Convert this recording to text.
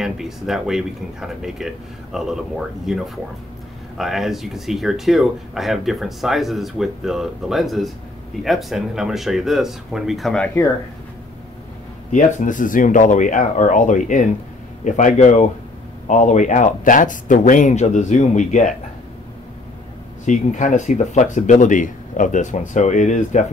Be, so that way we can kind of make it a little more uniform. As you can see here too, I have different sizes with the lenses. The Epson, and I'm going to show you this when we come out here, the Epson, this is zoomed all the way out, or all the way in. If I go all the way out, that's the range of the zoom we get. So you can kind of see the flexibility of this one. So it is definitely